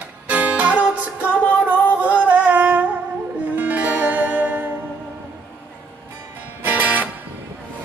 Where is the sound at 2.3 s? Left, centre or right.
Right.